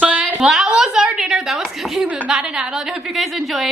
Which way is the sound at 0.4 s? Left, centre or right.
Centre.